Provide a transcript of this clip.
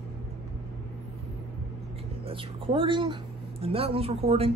Okay, that's recording, and that one's recording.